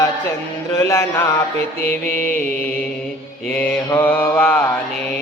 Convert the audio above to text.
చంద్రుల నాపితివి. యెహోవా.